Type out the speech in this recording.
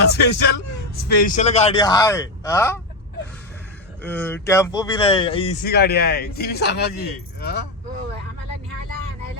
Special special गाडी आहे हा, टेम्पो बी नाही, EC गाडी आहे ती बी सांगा की हा? हो, आम्हाला न्यायला आणायला.